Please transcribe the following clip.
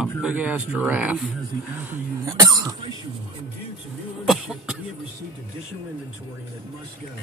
Big ass giraffe.